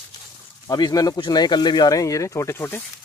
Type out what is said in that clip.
अभी इसमें ना कुछ नए कल्ले भी आ रहे हैं, ये रहे छोटे छोटे।